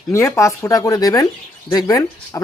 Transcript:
নিয়ে 5 ফোঁটা করে দেবেন, দেখবেন।